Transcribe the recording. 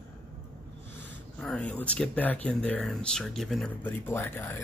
Alright, let's get back in there and start giving everybody black eyes.